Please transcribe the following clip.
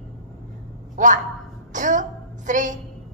1, 2, 3.